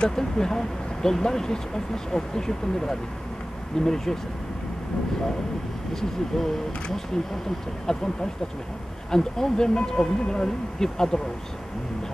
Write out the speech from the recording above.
Think we have the largest office of digital library, Numericable. So this is the most important advantage that we have. And the environment of library give other roles.